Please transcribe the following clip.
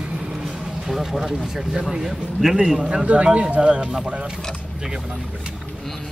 थोड़ा थोड़ा जल्दी ज़्यादा करना पड़ेगा, थोड़ा सा जगह बनानी पड़ेगी।